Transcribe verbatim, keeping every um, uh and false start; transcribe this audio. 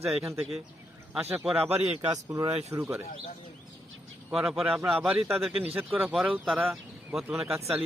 যায় এখান থেকে। আসার পর আবারই এই কাজ পুনরায় শুরু করে। করার পরে আমরা আবারই তাদেরকে নিষেধ করার পরেও তারা বর্তমানে কাজ চালিয়ে।